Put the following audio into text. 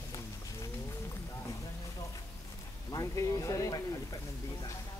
Monkey.